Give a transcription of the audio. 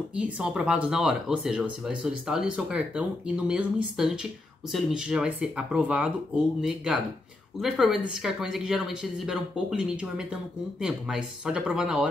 E são aprovados na hora, ou seja, você vai solicitar ali o seu cartão e no mesmo instante o seu limite já vai ser aprovado ou negado. O grande problema desses cartões é que geralmente eles liberam pouco limite e vai aumentando com o tempo, mas só de aprovar na hora.